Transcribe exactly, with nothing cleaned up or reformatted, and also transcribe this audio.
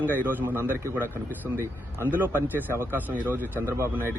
ఈరోజు మనందరికీ కూడా కనిపిస్తుంది. అందులో పనిచేసే అవకాశం ఈరోజు చంద్రబాబు నాయుడు.